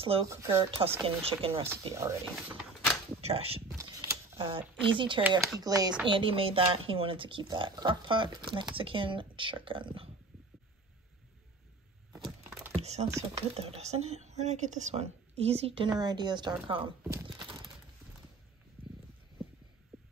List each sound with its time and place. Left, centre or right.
0.0 s speech: centre
3.2 s typing: centre
5.2 s speech: centre
12.8 s a woman's voice: right
18.8 s stomach rumble: centre